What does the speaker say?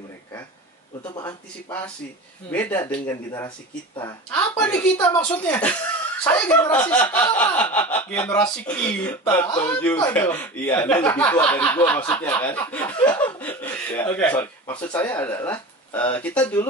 Mereka untuk mengantisipasi. Beda dengan generasi kita. Apa nih kita maksudnya? Saya generasi sekarang. Generasi kita. Betul juga. Dong? Iya, lu lebih tua dari gua maksudnya kan. Ya, sorry. Maksud saya adalah kita dulu.